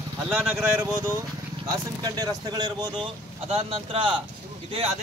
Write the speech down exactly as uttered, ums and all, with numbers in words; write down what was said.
ಅಲ್ಲಾನಗರ ಇರ್ಬೋದು, ಕಾಸಿನಕಂಡೆ ರಸ್ತೆಗಳಿರ್ಬೋದು, ಅದಾದ ನಂತರ ಇದೇ ಅದೇ.